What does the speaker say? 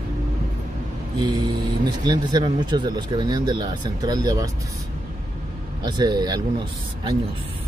Y mis clientes eran muchos de los que venían de la central de abastos hace algunos años.